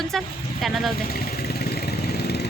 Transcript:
चल, त्यांना जाऊ दे.